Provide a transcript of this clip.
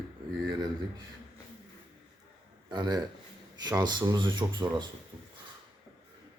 Yenildik. Yani şansımızı çok zora soktuk.